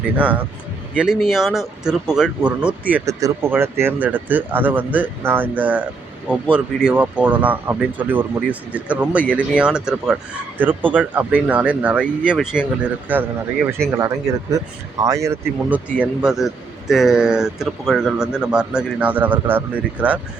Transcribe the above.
அப்படின்னா, எளிமையான திருப்புகழ் ஒரு 108 திருப்புகழை தேர்ந்தெடுத்து அதை வந்து நான் இந்த ஒவ்வொரு வீடியோவாக போடலாம் அப்படின்னு சொல்லி ஒரு முடிவு செஞ்சுருக்கேன். ரொம்ப எளிமையான திருப்புகழ். திருப்புகழ் அப்படின்னாலே நிறைய விஷயங்கள் இருக்குது, அதில் நிறைய விஷயங்கள் அடங்கியிருக்கு. 1380 திருப்புகழ்கள் வந்து நம்ம அருணகிரிநாதர் அவர்கள் அருள் இருக்கிறார்.